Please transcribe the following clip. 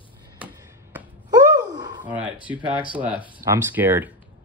Woo! All right, 2 packs left. I'm scared.